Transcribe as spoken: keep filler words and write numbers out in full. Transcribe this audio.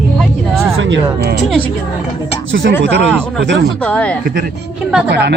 팔찌를 수성이요. 충전시키는 겁니다. 수성 그대로 오늘 그대로 선수들 그대로 힘 받으라고.